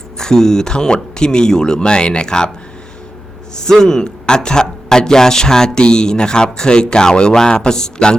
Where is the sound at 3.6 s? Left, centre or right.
Centre.